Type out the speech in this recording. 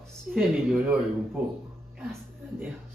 Você melhorou um pouco? Graças a Deus.